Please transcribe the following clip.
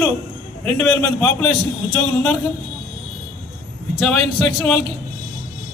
2000 మంది పాపులేషన్ ఉద్యోగులు ఉన్నారు కదా, ఇచ్చావా ఇన్స్ట్రక్షన్ వాళ్ళకి?